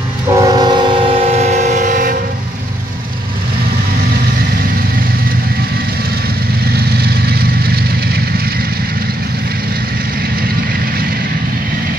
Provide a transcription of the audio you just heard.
(no speech)